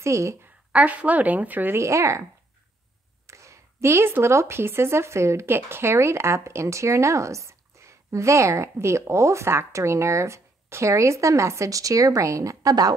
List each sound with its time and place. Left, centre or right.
0.0 s a woman's voice: right
0.7 s a woman's voice: right
1.8 s speech: right
3.3 s speech: right